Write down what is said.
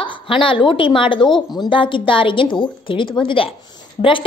ಹಣ ಲೂಟಿ ಮಾಡಲು ಮುಂದಾಗಿದ್ದಾರೆ ಎಂದು ತಿಳಿದು ಬಂದಿದೆ. ಭ್ರಷ್ಟ.